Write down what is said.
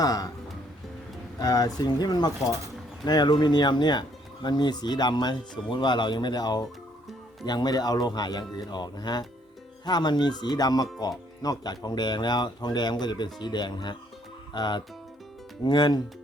สิ่งที่มันมาเกาะในอลูมิเนียมเนี่ยมันมีสีดำไหมสมมุติว่าเรายังไม่ได้เอาโลหะอย่างอื่นออกนะฮะ ถ้ามันมีสีดำมาเกาะนอกจากทองแดงแล้วทองแดงมันก็จะเป็นสีแดงนะฮะ เงิน